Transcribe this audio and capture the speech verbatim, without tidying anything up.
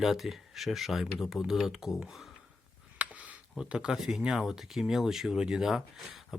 Ще шайбу допо- додаткову. От така фігня, от такі мелочі вроде, да. А